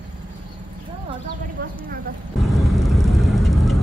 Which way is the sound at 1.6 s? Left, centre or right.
Right.